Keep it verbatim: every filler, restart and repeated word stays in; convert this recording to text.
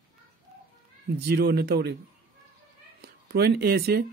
ꯖꯤꯔꯣꯅ ꯇꯧꯔꯦꯕ ꯄꯣꯏꯟ ꯑꯦ ꯁꯦ।